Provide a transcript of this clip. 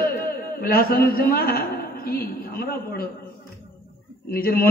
বলে হাসানুজ্জামান কি আমরা বড়, নিজের মন।